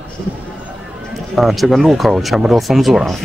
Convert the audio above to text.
啊，这个路口全部都封住了。